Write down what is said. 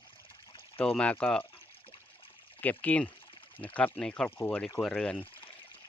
โตมาก็ เก็บกิน นะครับ ในครอบครัวในครัวเรือน